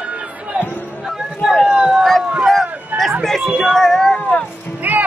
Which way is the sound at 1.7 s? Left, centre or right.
Centre.